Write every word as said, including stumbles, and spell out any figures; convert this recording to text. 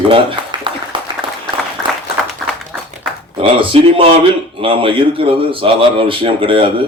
அதனால சினிமாவில் நாம இருக்கிறது சாதாரண விஷயம் கிடையாது.